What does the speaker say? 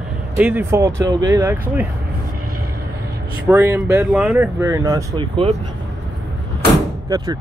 Easy fall tailgate, actually. Spray and bed liner, very nicely equipped. Got your